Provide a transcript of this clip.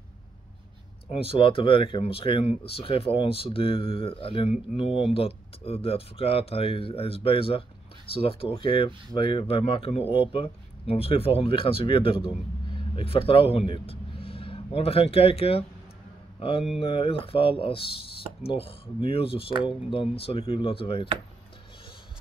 Ons laten werken. Misschien ze geven ons alleen nu omdat de advocaat hij is bezig. Ze dachten: oké, wij maken nu open. Maar misschien volgende week gaan ze weer dicht doen. Ik vertrouw hen niet. Maar we gaan kijken. En in ieder geval, als nog nieuws of zo, dan zal ik jullie laten weten.